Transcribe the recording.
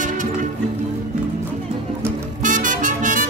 (no speech)